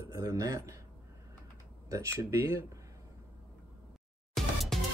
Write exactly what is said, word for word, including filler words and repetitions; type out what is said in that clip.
Other than that, that should be it.